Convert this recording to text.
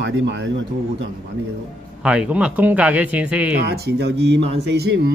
快啲買啦，因為都好多人玩啲嘢都。係咁啊，公價幾錢先？價錢就24,500。